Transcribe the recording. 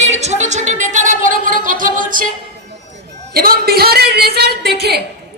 ছোট ছোট নেতারা বড় বড় কথা বলছে এবং বিহারের রেজাল্ট দেখে।